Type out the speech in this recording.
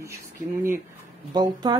Ну не болтать.